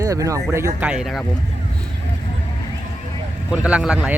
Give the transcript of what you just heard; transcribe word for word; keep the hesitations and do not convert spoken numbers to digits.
อพี่น้องผู้ใดอยู่ไกลนะครับผม คนกำลังหลั่งไหล